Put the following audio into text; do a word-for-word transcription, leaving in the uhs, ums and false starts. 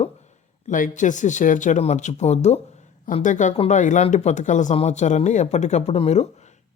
Like చేసి share చేయడం మర్చిపోవద్దు. అంతేకాకుండా ఇలాంటి పథకాల సమాచారాన్ని ఎప్పటికప్పుడు మీరు.